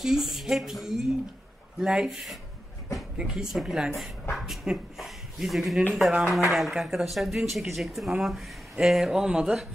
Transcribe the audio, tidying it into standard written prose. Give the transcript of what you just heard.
Göki's Happy Life. Göki's Happy Life. Video gününün devamına geldik arkadaşlar. Dün çekecektim ama olmadı.